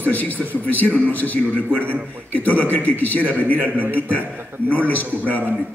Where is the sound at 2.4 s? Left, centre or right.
Left.